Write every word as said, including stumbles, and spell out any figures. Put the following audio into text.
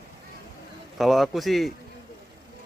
Kalau aku sih.